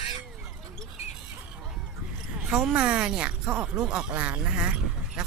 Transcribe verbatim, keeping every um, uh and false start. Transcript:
เขามาเนี่ยเขาออกลูกออกหลานนะคะแล้ว